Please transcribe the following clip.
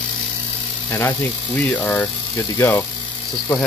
And I think we are good to go. So let's go ahead.